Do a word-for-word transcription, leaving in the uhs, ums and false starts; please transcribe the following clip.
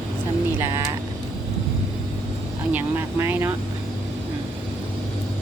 ซ้ำนี่ละ เอาอย่างมากมายเนาะ อืม